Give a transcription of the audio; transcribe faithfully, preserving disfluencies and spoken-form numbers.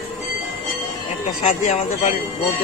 একটা সাজি আমাদের বাড়ির।